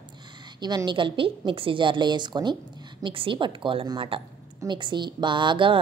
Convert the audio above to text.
ఇవన్నీ కలిపి మిక్సీ జార్లో వేసుకొని మిక్సీ పట్టుకోవాలన్నమాట. మిక్సీ బాగా.